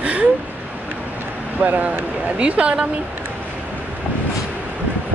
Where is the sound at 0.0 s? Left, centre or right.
Right.